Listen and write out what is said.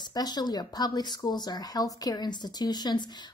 Especially our public schools, our healthcare institutions.